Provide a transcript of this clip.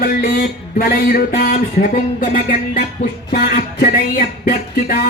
జ్వలైరుతాం శకుంకుమగంధ Pushpa అక్షతై అభ్యర్చిత.